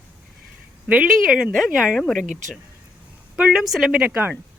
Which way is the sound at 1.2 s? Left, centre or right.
Centre.